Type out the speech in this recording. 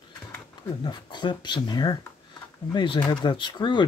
Put enough clips in here. I'm amazed I had that screw in.